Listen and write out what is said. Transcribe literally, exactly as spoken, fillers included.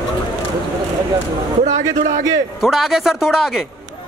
थोड़ा आगे, थोड़ा आगे, थोड़ा आगे सर, थोड़ा आगे।